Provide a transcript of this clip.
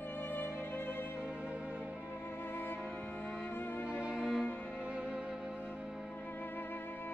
(no speech)